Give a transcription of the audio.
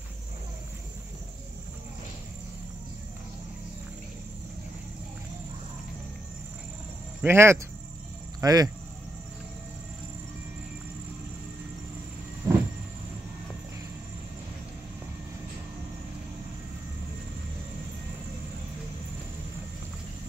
Vem reto. Aí.